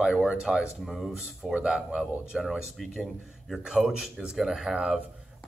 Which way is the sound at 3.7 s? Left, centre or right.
Centre.